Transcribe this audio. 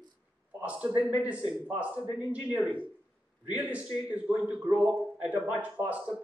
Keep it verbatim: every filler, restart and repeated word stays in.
Faster than medicine, faster than engineering. Real estate is going to grow at a much faster